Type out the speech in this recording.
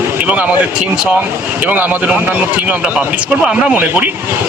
এবং আমাদের theme song এবং আমাদের অন্যান্য থিম আমরা পাবলিশ করব। আমরা মনে করি।